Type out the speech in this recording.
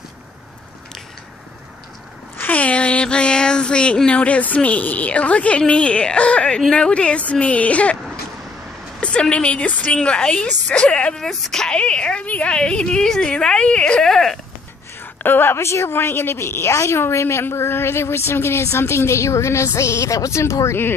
Hey, please, notice me. Look at me. Notice me. Somebody made this sting lice out of the sky. Can you see that? What was your point gonna be? I don't remember. There was something that you were gonna say that was important.